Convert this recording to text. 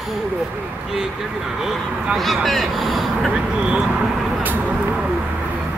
Chi ha tirato? 21?